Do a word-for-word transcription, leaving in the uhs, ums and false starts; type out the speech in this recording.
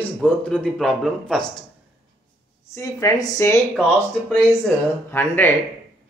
Go through the problem first. See friends, say cost price hundred.